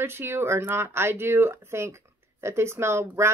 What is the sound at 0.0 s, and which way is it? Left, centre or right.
A woman's voice, right.